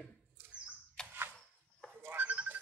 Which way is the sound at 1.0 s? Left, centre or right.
Centre.